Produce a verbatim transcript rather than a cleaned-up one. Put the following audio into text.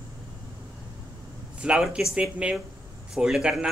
Flower के shape में fold करना।